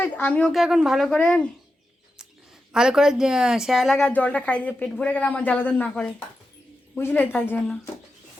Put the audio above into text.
আমি ওকে এখন ভালো করে ভালো করে স্যালাক আর জলটা খাইয়ে দিয়ে পেট ভরে গেলে আমার জ্বালাতন না করে, বুঝলে, তাই জন্য।